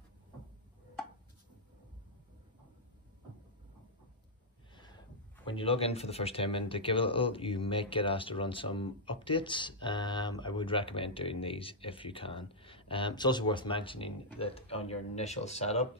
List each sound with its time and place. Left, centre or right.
4.7 s speech: centre